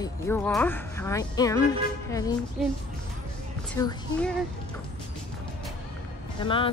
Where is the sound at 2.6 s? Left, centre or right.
Centre.